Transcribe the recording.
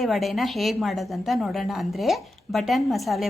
ವಡೆನ ಹೇಗೆ ಮಾಡೋದಂತ ನೋಡೋಣ. ಅಂದರೆ ಬಟನ್ ಮಸಾಲೆ.